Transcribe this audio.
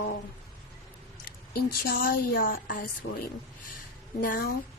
Enjoy your ice cream. Now.